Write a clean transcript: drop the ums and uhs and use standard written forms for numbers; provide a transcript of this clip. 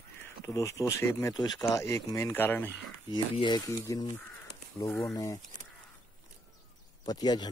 तो दोस्तों सेब में तो इसका एक मेन कारण ये भी है कि जिन लोगों ने पत्तियां।